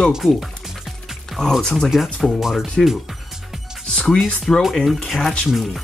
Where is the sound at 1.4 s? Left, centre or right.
Centre.